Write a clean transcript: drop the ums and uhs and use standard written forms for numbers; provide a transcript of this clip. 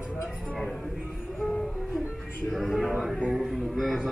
Shit, I pull up in the glass.